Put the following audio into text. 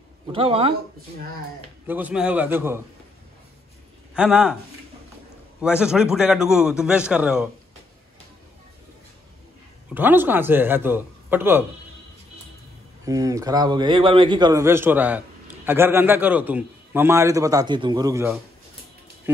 उठाओ वहाँ, देखो उसमें होगा, देखो है ना। वैसे थोड़ी फूटेगा डुगू, तुम वेस्ट कर रहे हो। उठाओ ना उसको कहाँ से है तो पटको अब। खराब हो गया। एक बार में एक ही करो, वेस्ट हो रहा है। घर गंदा करो तुम, मम्मा आ रही तो बताती है तुमको, रुक जाओ।